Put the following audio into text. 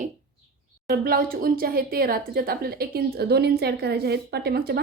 तर ब्लाऊजची उंची आहे 13, त्याच्यात आपल्याला 1 inch 2 inch add करायचे आहेत. पाठीमागच्या.